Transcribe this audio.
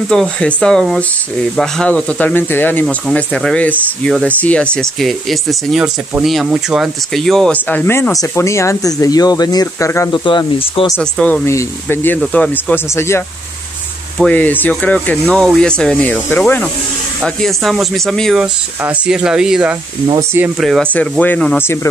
Estábamos bajado totalmente de ánimos con este revés. Yo decía, si es que este señor se ponía mucho antes que yo, al menos se ponía antes de yo venir cargando todas mis cosas, vendiendo todas mis cosas allá, pues yo creo que no hubiese venido. Pero bueno, aquí estamos, mis amigos, así es la vida, no siempre va a ser bueno, no siempre.